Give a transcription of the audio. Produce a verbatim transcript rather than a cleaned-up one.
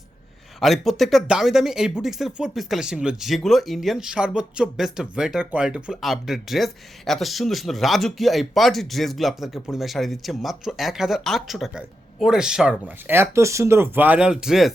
আর এই প্রত্যেকটা দামি দামি এই বুটিক্সের ফোর পিস কালেকশনগুলো, যেগুলো ইন্ডিয়ান সর্বোচ্চ best better qualityful update dress, এত সুন্দর সুন্দর রাজকীয় এই পার্টি ড্রেসগুলো আপনাদেরকে পূর্ণিমা শাড়ি দিচ্ছে মাত্র এক হাজার আটশো টাকায়। ওরে সর্বনাশ, এত সুন্দর ভাইরাল ড্রেস।